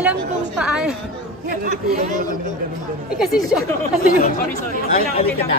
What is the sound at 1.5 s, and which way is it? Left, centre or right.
Speech, right.